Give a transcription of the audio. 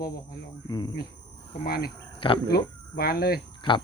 บ่ลอง อืม นี่ประมาณนี้ ครับ หวานเลย ครับ